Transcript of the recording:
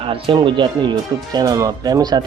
RCM ગુજરાતની YouTube ચેનલમાં પ્રેમી સાથે.